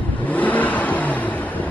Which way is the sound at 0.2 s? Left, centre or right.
Left.